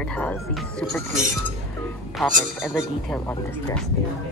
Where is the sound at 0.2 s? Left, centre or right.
Centre.